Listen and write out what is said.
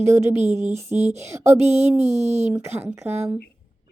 Doğru birisi. O benim kankam.